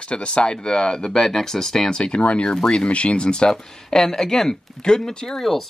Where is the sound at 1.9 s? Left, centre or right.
Left.